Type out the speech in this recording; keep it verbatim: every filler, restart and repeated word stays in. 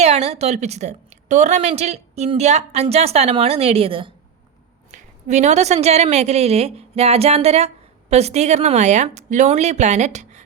ആണ് തോൽപ്പിച്ചത്. ടൂർണമെൻറ്റിൽ ഇന്ത്യ അഞ്ചാം സ്ഥാനമാണ് നേടിയത്. വിനോദസഞ്ചാര മേഖലയിലെ രാജ്യാന്തര പ്രസിദ്ധീകരണമായ ലോൺലി പ്ലാനറ്റ്.